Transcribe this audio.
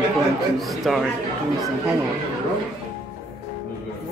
Going to start doing some homework.